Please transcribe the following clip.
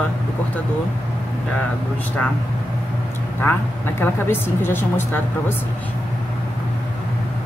Do cortador da Blue Star, tá? Naquela cabecinha que eu já tinha mostrado pra vocês.